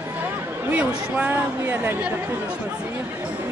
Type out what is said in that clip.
Oui au choix, oui à la liberté de choisir.